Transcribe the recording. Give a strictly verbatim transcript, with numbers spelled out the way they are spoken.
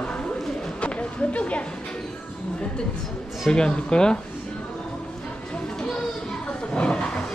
저쪽이야. 저기 앉을 거야?